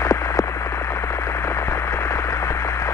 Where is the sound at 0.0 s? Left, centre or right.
Left.